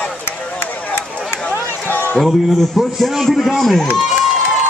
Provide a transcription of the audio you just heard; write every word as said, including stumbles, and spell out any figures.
That'll be another first down for the Comets.